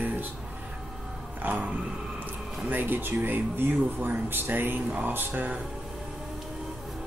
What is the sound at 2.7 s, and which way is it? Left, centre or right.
Speech, right.